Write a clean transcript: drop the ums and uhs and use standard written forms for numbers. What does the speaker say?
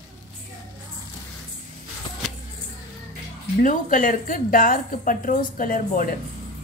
Blue கலருக்கு dark பட்ரோஸ் colour border.